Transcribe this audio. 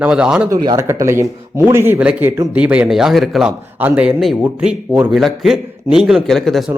நமது ஆனந்த ஒளி அறக்கட்டளையின் மூலிகை விளக்கேற்றும் தீப எண்ணெயாக இருக்கலாம். அந்த எண்ணெய் ஊற்றி ஓர் விளக்கு, நீங்களும் கிழக்கு தசை.